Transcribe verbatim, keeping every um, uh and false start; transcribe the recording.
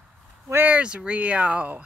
Where's Rio?